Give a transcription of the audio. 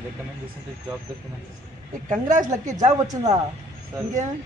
Recommend చేసింటే job దొరికిందంట sir. Congrats lucky, job వచ్చిందా? Sir. ఇంకేం?